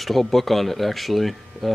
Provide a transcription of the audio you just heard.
Just a whole book on it, actually.